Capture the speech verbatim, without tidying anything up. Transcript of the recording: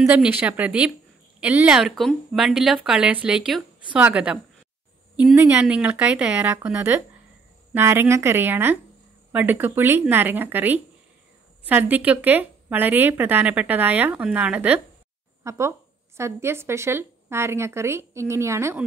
സ്വന്തം നിഷ പ്രദീപ്. എല്ലാവർക്കും bundle of കളേഴ്സിലേക്ക് സ്വാഗതം. ഇന്ന് ഞാൻ നിങ്ങൾക്കായി തയ്യാറാക്കുന്നത് നാരങ്ങക്കറിയാണ്. വടുക്കപ്പുളി നാരങ്ങക്കറി. സദ്യക്കൊക്കെ വളരെ പ്രധാനപ്പെട്ടതായ ഒന്നാണിത്. അപ്പോൾ സദ്യ സ്പെഷ്യൽ നാരങ്ങക്കറി എങ്ങനെയാണ്